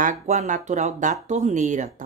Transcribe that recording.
Água natural da torneira, tá?